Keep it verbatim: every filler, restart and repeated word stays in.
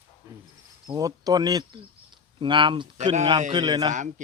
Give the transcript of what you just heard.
โอ้ต้นนี้ งามขึ้นงามขึ้นเลยนะ สาม